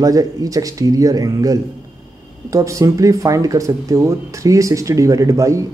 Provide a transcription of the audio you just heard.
जाए each exterior angle, तो आप सिंपली फाइंड कर सकते हो 360 डिवाइडेड बाई।